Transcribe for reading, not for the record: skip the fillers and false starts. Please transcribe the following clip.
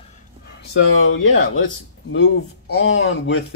So yeah, let's move on with